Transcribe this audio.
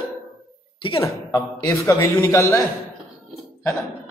ठीक है ना। अब एफ का वैल्यू निकालना है, है ना।